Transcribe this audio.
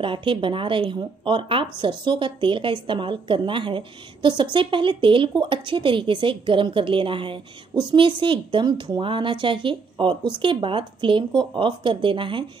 पराठे बना रहे हों और आप सरसों का तेल का इस्तेमाल करना है तो सबसे पहले तेल को अच्छे तरीके से गर्म कर लेना है। उसमें से एकदम धुआं आना चाहिए और उसके बाद फ्लेम को ऑफ कर देना है।